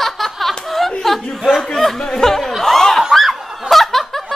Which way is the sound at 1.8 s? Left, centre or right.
Centre.